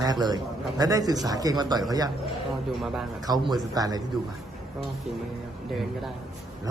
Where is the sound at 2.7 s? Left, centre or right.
Centre.